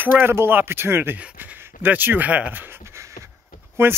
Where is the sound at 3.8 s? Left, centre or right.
Right.